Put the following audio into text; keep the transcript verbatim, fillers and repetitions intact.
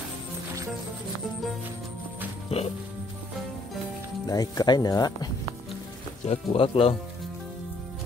Đây cái nữa, chớt quớt luôn.